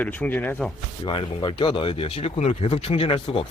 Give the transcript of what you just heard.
충진해서 이 안에 뭔가를 껴 넣어야 돼요. 실리콘으로 계속 충진할 수가 없어요.